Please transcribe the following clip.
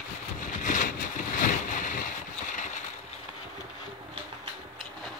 (no speech)